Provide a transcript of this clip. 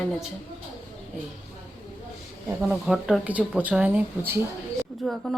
এনেছে। এই এখনও ঘরটার কিছু পোছা হয়নি, পুছি। পুজো এখনও।